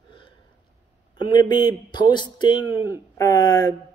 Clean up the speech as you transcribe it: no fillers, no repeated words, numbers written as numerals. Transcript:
I'm going to be posting